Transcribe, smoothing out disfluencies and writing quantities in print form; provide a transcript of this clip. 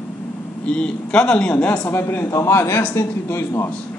E cada linha dessa vai apresentar uma aresta entre dois nós.